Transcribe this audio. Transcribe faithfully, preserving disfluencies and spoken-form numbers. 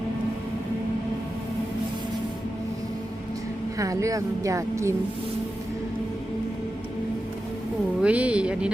หาเรื่องอยากกิน อุ้ย อันนี้